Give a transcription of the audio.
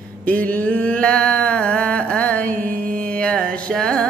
Illa ayyasha.